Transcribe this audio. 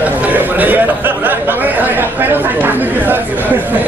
Pero saltando.